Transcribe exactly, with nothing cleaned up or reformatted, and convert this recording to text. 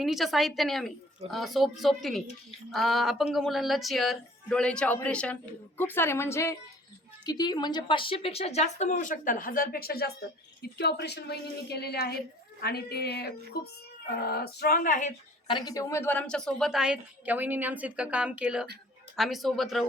वहिनीच्या साहित्याने आम्ही अ, सोप सोबतीने अ, अपंग मुलांना चेअर, डोळ्याचे ऑपरेशन खूप सारे, म्हणजे किती, म्हणजे पाचशेपेक्षा जास्त म्हणू शकताल, हजारपेक्षा जास्त इतके ऑपरेशन वहिनींनी केलेले आहेत. आणि ते खूप स्ट्रॉंग आहेत, कारण की ते उमेदवार आमच्या सोबत आहेत. त्या वहिनीने आमचं इतकं काम केलं, आम्ही सोबत राहू.